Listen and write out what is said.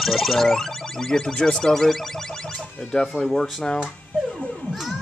But you get the gist of it. It definitely works now.